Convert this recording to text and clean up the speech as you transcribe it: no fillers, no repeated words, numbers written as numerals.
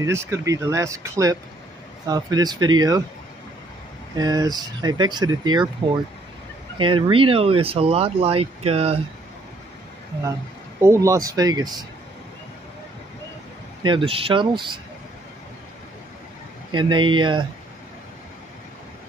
This is going to be the last clip for this video as I've exited the airport. And Reno is a lot like old Las Vegas. They have the shuttles, and they